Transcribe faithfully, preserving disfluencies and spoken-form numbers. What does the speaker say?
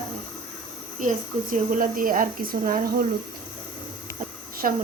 পেঁয়াজ কুচি এগুলো দিয়ে আর কিছু না, আর হলুদ।